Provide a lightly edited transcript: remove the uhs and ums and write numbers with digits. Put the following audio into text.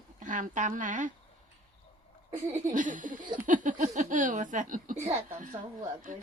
ห้ามตำนะ ว่าซั่น ตำสองหัวกู